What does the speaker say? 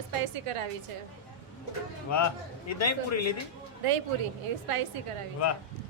Spicy કરાવી છે. વાહ, એ દહીં પૂરી લીધી? દહીંપુરી એ સ્પાઈસી કરાવી છે. વાહ.